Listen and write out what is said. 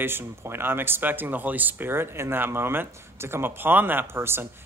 Point. I'm expecting the Holy Spirit in that moment to come upon that person.